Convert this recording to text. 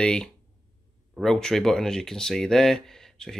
The rotary button, as you can see there. So if